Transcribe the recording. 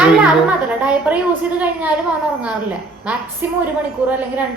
അല്ല, അത് മാത്രല്ല, ഡയപ്പർ യൂസ് ചെയ്ത് കഴിഞ്ഞാലും അവൻ ഉറങ്ങാറില്ല. മാക്സിമം 1 മണിക്കൂർ അല്ലെങ്കിൽ 2.